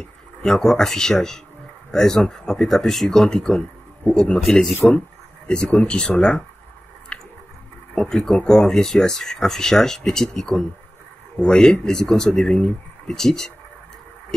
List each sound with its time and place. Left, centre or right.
0.0 s speech: centre
7.1 s squish: centre
7.9 s speech: centre